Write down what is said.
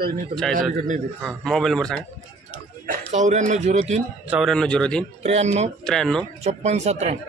काही नाही तर चाळीस. नाही देत. हां, मोबाईल नंबर सांगा. 9403. 9403. 93. 93. 5617.